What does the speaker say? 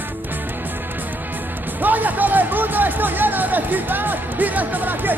Oye a todo el mundo, estoy lleno de ciudad y resto para quien.